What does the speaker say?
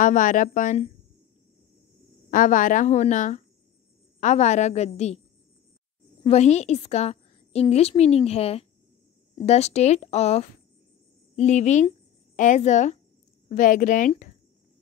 आवारापन, आवारा होना, आवारागर्दी। वहीं इसका इंग्लिश मीनिंग है the state of living as a vagrant.